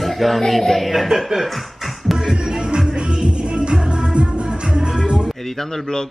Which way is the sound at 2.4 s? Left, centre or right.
Centre.